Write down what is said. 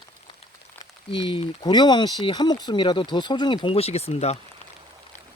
이 고려왕씨 한 목숨이라도 더 소중히 본 것이겠습니다.